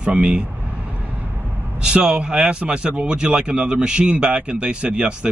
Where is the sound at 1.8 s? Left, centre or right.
Centre.